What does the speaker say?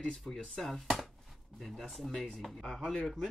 This for yourself, then that's amazing. I highly recommend.